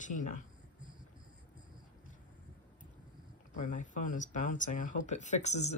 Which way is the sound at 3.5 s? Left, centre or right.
Left.